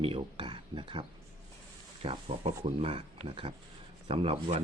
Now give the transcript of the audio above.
มีโอกาสนะครับ กราบขอบพระคุณมากนะครับสำหรับวัน